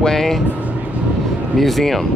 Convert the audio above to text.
Museum.